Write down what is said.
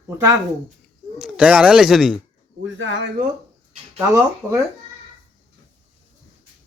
টাকা। টাকা হারাই লাইছো নি? উল্টা হারাইলো, চালো পকেটে।